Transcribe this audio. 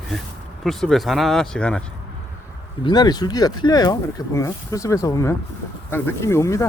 풀숲에서 하나씩 하나씩. 미나리 줄기가 틀려요. 이렇게 보면 풀숲에서 보면 딱 느낌이 옵니다.